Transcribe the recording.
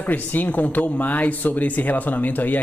Christine contou mais sobre esse relacionamento aí.